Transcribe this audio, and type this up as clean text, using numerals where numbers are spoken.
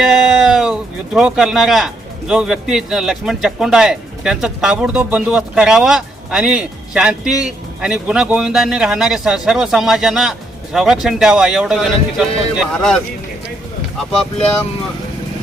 विद्रोह करणारा जो व्यक्ती लक्ष्मण जक्कोंडा आहे, त्यांचा ताबडतोब बंदोबस्त करावा आणि शांती आणि गुणगोविंदांनी राहणारे सर्व समाजांना संरक्षण द्यावा, एवढं विनंती करतो. महाराज आपापल्या.